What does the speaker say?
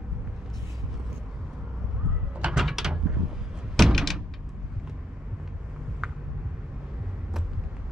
(no speech)